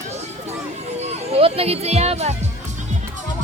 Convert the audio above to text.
Huot na gid siya ba?